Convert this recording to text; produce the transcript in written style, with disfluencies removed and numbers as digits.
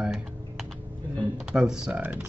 from both sides.